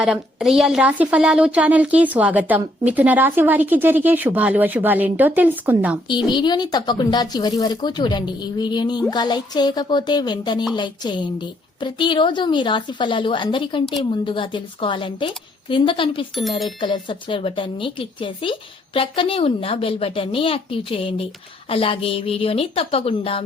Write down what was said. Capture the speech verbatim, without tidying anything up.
Real రాశి ఫలాలు channel కి స్వాగతం. మిథున రాశి వారికి జరిగే శుభాలు అశుభాలేంటో తెలుసుకుందాం. ఈ వీడియోని తప్పకుండా చివరి వరకు చూడండి. ఈ వీడియోని ఇంకా లైక్ చేయకపోతే వెంటనే లైక్ చేయండి. ప్రతిరోజు మీ రాశి ఫలాలు అందరికంటే ముందుగా తెలుసుకోవాలంటే క్రింద కనిపిస్తున్న red colour subscribe button ని క్లిక్ చేసి ప్రక్కనే ఉన్న బెల్ బటన్ ని యాక్టివ్ చేయండి. అలాగే ఈ వీడియోని తప్పకుండా.